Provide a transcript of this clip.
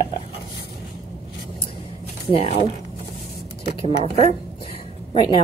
Now, take your marker. Right now